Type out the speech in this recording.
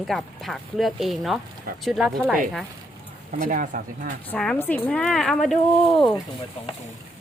กับผักเลือกเองเนาะ ครับ ชุดละเท่าไหร่คะ ธรรมดา 35 35เอามาดู ถุงไปสองถุง